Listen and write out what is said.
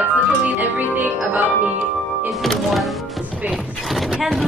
It's literally everything about me into one space. Can't